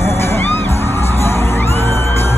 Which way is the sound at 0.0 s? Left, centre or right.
Left.